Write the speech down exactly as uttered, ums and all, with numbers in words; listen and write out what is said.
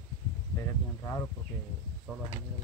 Pero es bien raro porque solo se mira.